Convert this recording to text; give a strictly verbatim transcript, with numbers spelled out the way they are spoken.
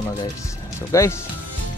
Mga guys. So guys,